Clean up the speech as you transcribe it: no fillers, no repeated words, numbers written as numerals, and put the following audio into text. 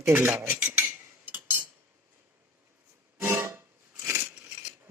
तेल लावायचं.